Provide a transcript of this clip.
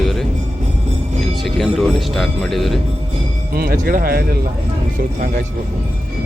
ರೀ. ಇನ್ನು second road start ಮಾಡಿದ್ವಿ ರೀ. ಹ್ಞೂ, ಹೆಚ್ಚು ಕಡೆ ಹಾಯಲಿಲ್ಲ, ಒಂದು ಸುತ್ತ ಹಂಗೆ ಹಚ್ಬೇಕು.